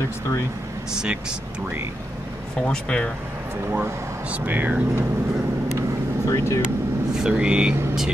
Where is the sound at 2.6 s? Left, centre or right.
Centre.